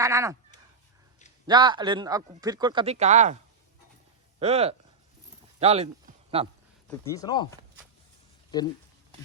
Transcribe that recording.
นั่น อย่าเล่น เอาผิดกฎกติกา เออ อย่าเล่น นั่น ถึกตีซะเนาะ เป็น